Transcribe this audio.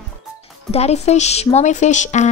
Daddy fish, mommy fish,